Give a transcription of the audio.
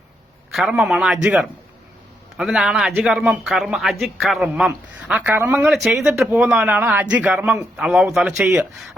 കർമ്മമാണ് അജികർമ്മം. അതിനാണ് അജികർമ്മം, അജികർമ്മം. ആ കർമ്മങ്ങൾ ചെയ്തിട്ട് പോകുന്നവനാണ് അജികർമ്മം അള്ളാഹു തആല ചെയ്യുക.